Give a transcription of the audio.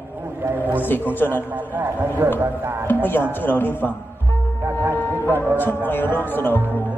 เสียงของเจ้านั้น เมื่อยามที่เราได้ฟัง ช่างไพเราะสนอหู